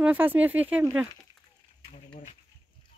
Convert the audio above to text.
Não faço minha filha quebrar. Bora, bora.